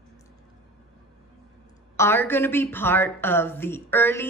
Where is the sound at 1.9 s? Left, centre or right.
Centre.